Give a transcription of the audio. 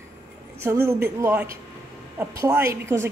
It's a little bit like a play because it